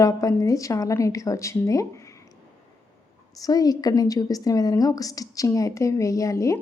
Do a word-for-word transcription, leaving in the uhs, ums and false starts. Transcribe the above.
Top అనేది చాలా నీట్గా వచ్చింది. సో ఇక్కడ నేను చూపిస్తున్న విధంగా ఒక స్టిచ్చింగ్ అయితే వేయాలి.